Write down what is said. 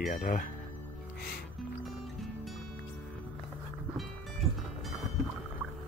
Yetta.